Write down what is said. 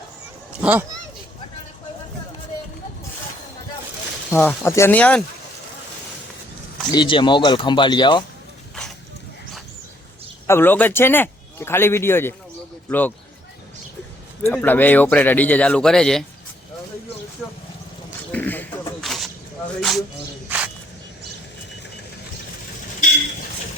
હા, અત્યારે નહીં આવે ને. ડીજે મોગલ ખંભાલિયા હો. આ વ્લોગ જ છે ને કે ખાલી વિડીયો છે? વ્લોગ. આપણા બે ઓપરેટર ડીજે ચાલુ કરે છે.